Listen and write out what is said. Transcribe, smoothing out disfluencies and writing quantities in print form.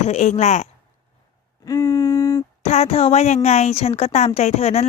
ธอเองแหละ ถ้าเธอว่ายังไงฉันก็ตามใจเธอนั่น